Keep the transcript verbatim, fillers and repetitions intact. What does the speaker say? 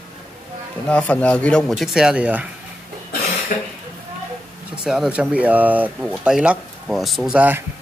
Đến phần ghi đông của chiếc xe thì chiếc xe được trang bị bộ tay lắc của Soza.